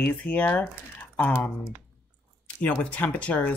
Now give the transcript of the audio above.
Here, you know, with temperatures.